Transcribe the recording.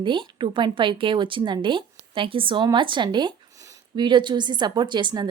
2.5K వచ్చిందండి. Thank you so much అండి, video చూసి సపోర్ట్ చేసినందుకు.